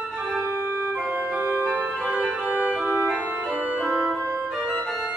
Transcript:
(no speech)